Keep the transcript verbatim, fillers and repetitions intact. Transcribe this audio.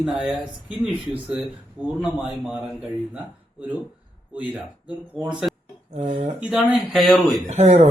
ആയ skin issues പൂർണ്ണമായി മാറാൻ കഴിയുന്ന ഒരു ഓയിലാണ്. ഇതൊരു കോൺസെപ്റ്റ്. ഇതാണ് hair oil. Hair.